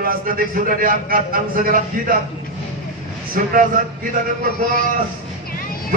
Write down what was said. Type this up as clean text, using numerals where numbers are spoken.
Detik sudah diangkat dan segera kita akan lepas.